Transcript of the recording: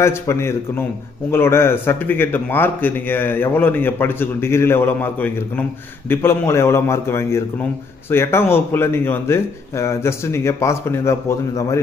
பண்ணியிருக்கணும். உங்களோட certificate mark நீங்கள் எவ்வளோ நீங்கள் படிச்சிருக்கணும், டிகிரியில் எவ்வளோ மார்க் வாங்கியிருக்கணும், டிப்ளமோவில் எவ்வளோ மார்க் வாங்கியிருக்கணும். ஸோ 8ஆம் வகுப்பில் நீங்கள் வந்து ஜஸ்ட்டு நீங்கள் பாஸ் பண்ணியிருந்தால் போதும். இந்த மாதிரி.